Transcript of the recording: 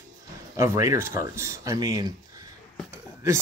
of Raiders cards. I mean, this